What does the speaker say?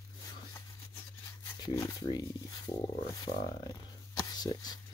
2, 3, 4, 5, 6.